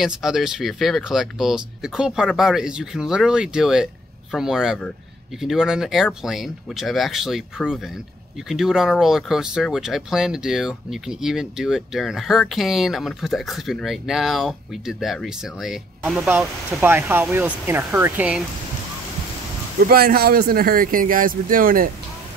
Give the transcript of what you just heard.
Against others for your favorite collectibles. The cool part about it is you can literally do it from wherever. You can do it on an airplane, which I've actually proven. You can do it on a roller coaster, which I plan to do, and you can even do it during a hurricane. I'm gonna put that clip in right now. We did that recently. I'm about to buy Hot Wheels in a hurricane. We're buying Hot Wheels in a hurricane, guys. We're doing it.